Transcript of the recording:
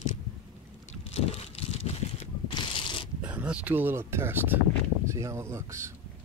And let's do a little test, see how it looks.